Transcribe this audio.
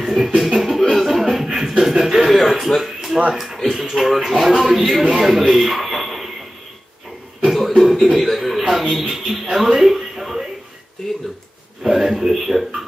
Here, Smith. What? Ace Ventura and Oh, you, Emily. I don't need me, like, really. I mean, Emily? They hidden him. Put an end to this shit.